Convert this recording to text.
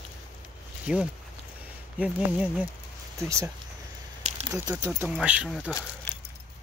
Yun. Yun, yun, yun, yun. Ito isa. Ito, itong mushroom na to.